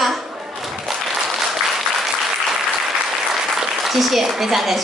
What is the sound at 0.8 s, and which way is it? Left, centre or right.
Applause, centre.